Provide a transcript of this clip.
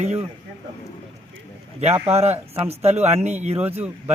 మరియు వ్యాపార సంస్థలు అన్నీ ఈరోజు.